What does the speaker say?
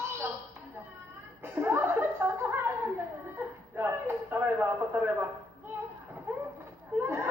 야, 따라해봐. 아빠 따라해봐.